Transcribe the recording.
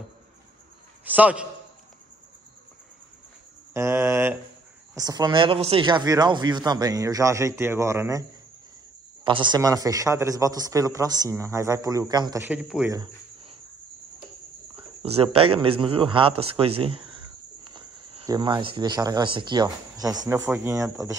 Salte! Essa flanela vocês já viram ao vivo também. Eu já ajeitei agora, né? Passa a semana fechada, eles botam os pelos pra cima. Aí vai polir o carro, tá cheio de poeira. O Zé pega mesmo, viu? Rato, as coisas aí. O que mais que deixaram? Olha esse aqui, ó. Esse meu foguinho tá.